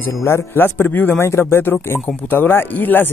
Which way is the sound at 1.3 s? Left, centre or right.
Left.